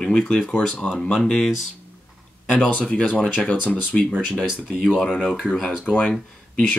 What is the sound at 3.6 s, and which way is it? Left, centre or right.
Speech, left.